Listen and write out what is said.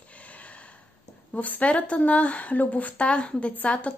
В сферата на любовта, децата,